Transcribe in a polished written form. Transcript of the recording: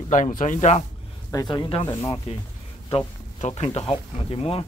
Dai mus txog ib nrab, dai txog ib nrab ntawm no ces rau theej rau hauv no ces muab.